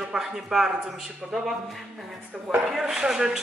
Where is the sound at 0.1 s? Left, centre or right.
Centre.